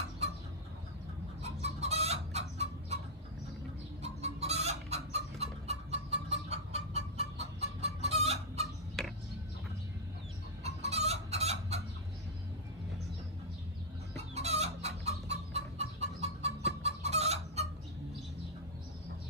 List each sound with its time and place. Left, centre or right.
1.4 s chicken: right
4.0 s chicken: right
9.0 s tick: centre
10.6 s chicken: right
14.3 s chicken: right